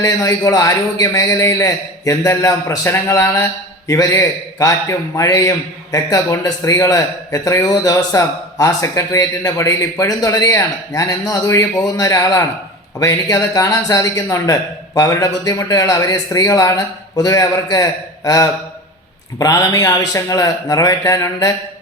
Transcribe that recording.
നോക്കിക്കോളൂ, ആരോഗ്യ മേഖലയിൽ എന്തെല്ലാം പ്രശ്നങ്ങളാണ്. ഇവർ കാറ്റും മഴയും ഒക്കെ കൊണ്ട് സ്ത്രീകൾ എത്രയോ ദിവസം ആ സെക്രട്ടേറിയറ്റിന്റെ പടിയിൽ ഇപ്പോഴും തുടരുകയാണ്. ഞാൻ എന്നും അതുവഴി പോകുന്ന ഒരാളാണ്. അപ്പോൾ എനിക്കത് കാണാൻ സാധിക്കുന്നുണ്ട്. അപ്പോൾ അവരുടെ ബുദ്ധിമുട്ടുകൾ, അവർ സ്ത്രീകളാണ്, പൊതുവെ അവർക്ക് പ്രാഥമിക ആവശ്യങ്ങൾ നിറവേറ്റാനുണ്ട്.